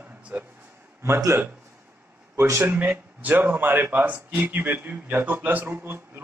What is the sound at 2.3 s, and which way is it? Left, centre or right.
Speech, right.